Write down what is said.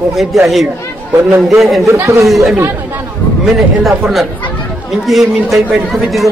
Wonko heddi ha heewi. Kono noon nden e nder projet ji amin, minen ENDA Fornat, min ƴeewi min tawi ɓayde COVID 19.